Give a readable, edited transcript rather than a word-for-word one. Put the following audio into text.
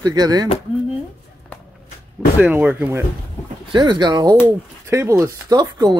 To get in? Mm-hmm. What's Santa working with? Santa's got a whole table of stuff going.